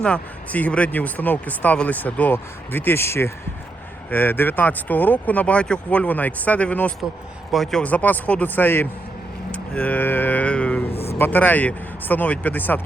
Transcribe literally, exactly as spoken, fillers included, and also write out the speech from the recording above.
Ці гібридні установки ставилися до дві тисячі дев'ятнадцятого року на багатьох Volvo, на X C дев'яносто багатьох. Запас ходу цієї е, батареї становить п'ятдесят.